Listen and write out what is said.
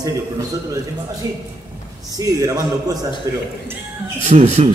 Serio, pero nosotros decimos, ah, sí, sigue grabando cosas, pero.